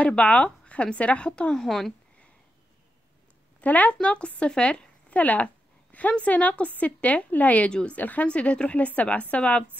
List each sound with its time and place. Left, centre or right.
0.0 s speech: left; by 2.0 s centre
3.6 s speech: left
5.2 s a woman's voice: left